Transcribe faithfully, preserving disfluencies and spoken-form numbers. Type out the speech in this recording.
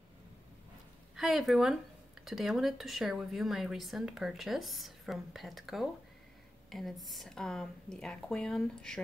Hi everyone! Today I wanted to share with you my recent purchase from Petco, and it's um, the Aqueon Shrimp.